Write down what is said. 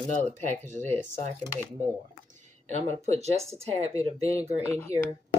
Another package of this so I can make more. And I'm going to put just a tad bit of vinegar in here.